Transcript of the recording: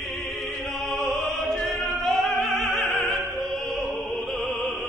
(no speech)